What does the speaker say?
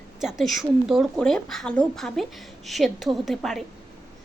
যাতে সুন্দর করে ভালোভাবে সেদ্ধ হতে পারে।